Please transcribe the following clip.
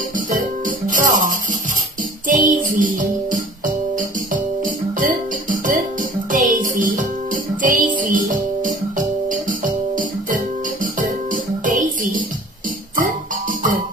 D, draw. Daisy. D, D, daisy, daisy. D, D, daisy. D, D.